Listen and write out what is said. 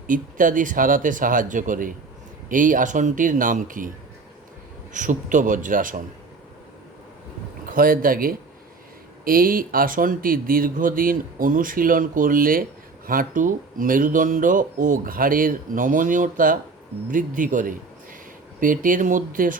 ইত্যাদি সারাতে সাহায্য করে। এই আসনটির নাম কি? সুপ্ত বজ্রাসন। ক্ষয়ের দাগে এই আসনটি দীর্ঘদিন অনুশীলন করলে হাঁটু, মেরুদণ্ড ও ঘাড়ের নমনীয়তা বৃদ্ধি করে। পেটের মধ্যে।